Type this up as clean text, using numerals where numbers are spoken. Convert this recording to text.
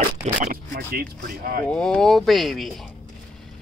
My gate's pretty high. Oh, baby.